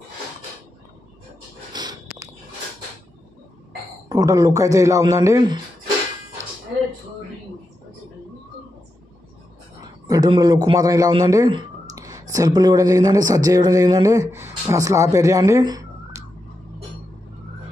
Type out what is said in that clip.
Total look అయితే ఇలా ఉందండి. బెడ్రూమ్లో లుక్ మాత్రం ఇలా ఉందండి. సెల్ఫ్లు ఇవ్వడం జరిగిందండి, సజ్జ ఇవ్వడం జరిగిందండి. స్లాబ్ ఏరియా అండి.